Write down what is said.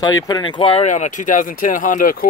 So you put an inquiry on a 2010 Honda Accord.